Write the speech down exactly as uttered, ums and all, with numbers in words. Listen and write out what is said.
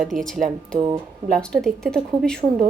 দিয়েছিলাম। তো ব্লাউজটা দেখতে তো খুবই সুন্দর।